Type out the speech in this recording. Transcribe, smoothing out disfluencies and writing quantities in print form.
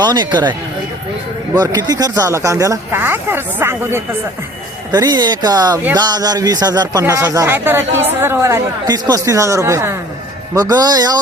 0.75 acre आहे. बर, किती खर्च आला कांद्याला? काय खर्च सांगू दे तसं. तरी एक 10,000, 20,000, 50,000? काय तर 30,000 वर आले. 30-35 हजार रुपये. मग या.